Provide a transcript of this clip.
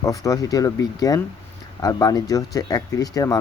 88টি হলো বিজ্ঞান, আর বাণিজ্য হচ্ছে 31টি, আর।